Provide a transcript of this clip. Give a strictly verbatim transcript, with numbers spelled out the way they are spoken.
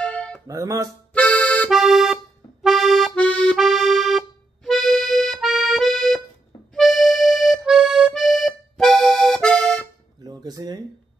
Una vez más. Luego que sigue ahí.